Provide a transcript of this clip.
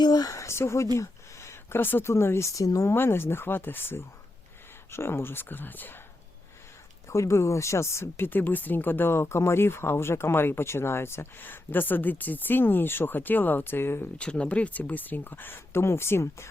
Сьогодні красоту навести, але у мене не хватить сил. Що я можу сказати? Хоч би зараз піти быстренько до комарів, а вже комари починаються. Досадити ці цинії, що хотіла, оце чорнобривці быстренько. Тому всім.